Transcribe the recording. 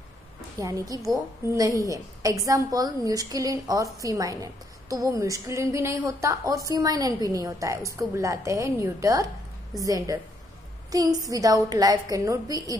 यानी कि वो नहीं है। एग्जाम्पल म्यूस्कुलिन और फीमाइनन, तो वो म्यूस्कुलिन भी नहीं होता और फीमाइनन भी नहीं होता है, उसको बुलाते हैं neuter gender. Things without life can not be.